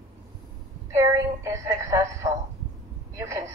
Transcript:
Pairing is successful. You can